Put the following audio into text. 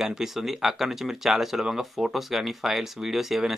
కనిపిస్తుంది. అక్కడ నుంచి మీరు చాలా సులభంగా ఫొటోస్ కానీ ఫైల్స్, వీడియోస్ ఏవైనా.